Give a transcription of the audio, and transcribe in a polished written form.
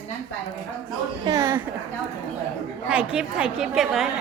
ถ่ายคลิป ถ่ายคลิปเก็บไว้